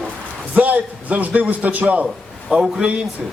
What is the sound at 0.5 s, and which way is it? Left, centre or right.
A man's voice, right.